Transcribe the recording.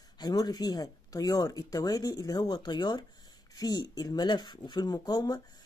هيمر فيها تيار التوالي اللي هو تيار في الملف وفي المقاومة.